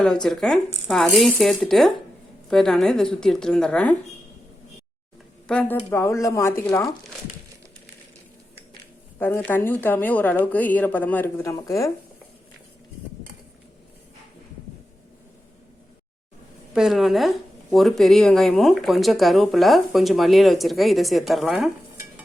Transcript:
வச்சுருக்கேன். இப்போ அதையும் சேர்த்துட்டு இப்போ நான் இதை சுற்றி எடுத்துகிட்டு வந்துடுறேன். இப்போ அந்த பவுலில் மாற்றிக்கலாம். பாருங்கள், தண்ணி ஊற்றாமே ஓரளவுக்கு ஈரப்பதமாக இருக்குது நமக்கு. இப்போ இதில் நான் ஒரு பெரிய வெங்காயமும் கொஞ்சம் கருவேப்பிலை கொஞ்சம் மல்லியில் வச்சுருக்கேன். இதை சேர்த்துடலாம்.